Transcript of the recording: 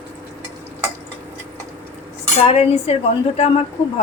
Star অ্যানিসের গন্ধটা আমার খুব ভালো।